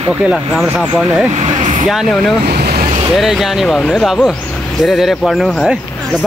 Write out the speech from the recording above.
Okay ल, राम्रोसँग पढ्नु है, ज्ञानी हुनु, धेरै ज्ञानी भन्नु है बाबु, धेरै धेरै पढ्नु है। ल।